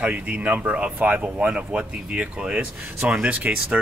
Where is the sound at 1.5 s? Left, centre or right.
Centre.